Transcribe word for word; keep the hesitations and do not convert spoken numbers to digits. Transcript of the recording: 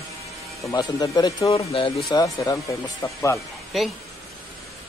Tumaas ang temperature dahil doon sa sirang thermostat valve. Okay?